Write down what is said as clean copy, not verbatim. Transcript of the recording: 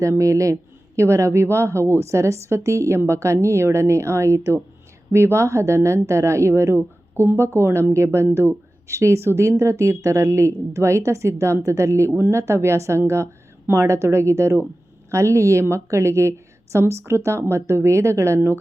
ಮೇಲೆ ಇವರ ವಿವಾಹವು ಸರಸ್ವತಿ ಎಂಬ ಕನ್ಯೆಯೊಡನೆ ಆಯಿತು. ವಿವಾಹದ ನಂತರ ಇವರು ಕುಂಭಕೋಣಂಗೆ ಬಂದು ಶ್ರೀ ಸುಧೀಂದ್ರ ತೀರ್ಥರಲ್ಲಿ ದ್ವೈತ ಸಿದ್ಧಾಂತದಲ್ಲಿ ಉನ್ನತ ವ್ಯಾಸಂಗ ಮಾಡತೊಡಗಿದರು. ಅಲ್ಲಿಯೇ ಮಕ್ಕಳಿಗೆ ಸಂಸ್ಕೃತ ಮತ್ತು ವೇದಗಳನ್ನು.